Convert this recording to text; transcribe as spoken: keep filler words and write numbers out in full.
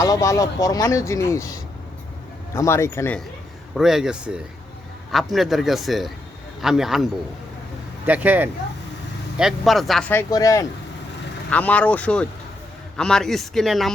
ভালো ভালো পরমাণু জিনিস আমার এখানে রয়ে গেছে, আপনাদের কাছে আমি আনবো। দেখেন, একবার যাচাই করেন আমার ওষুধ, আমার স্ক্রিনে নাম্বার।